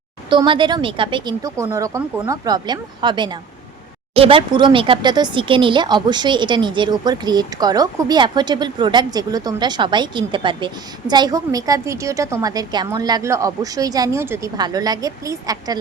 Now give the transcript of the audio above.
তোমাদেরও মেকআপে কিন্তু কোনো রকম কোনো প্রবলেম হবে না। এবার পুরো মেকআপটা তো শিখে নিলে, অবশ্যই এটা নিজের উপর ক্রিয়েট করো। খুবই অ্যাফোর্ডেবল প্রোডাক্ট, যেগুলো তোমরা সবাই কিনতে পারবে। যাই হোক, মেকআপ ভিডিওটা তোমাদের কেমন লাগলো অবশ্যই জানিও। যদি ভালো লাগে প্লিজ একটা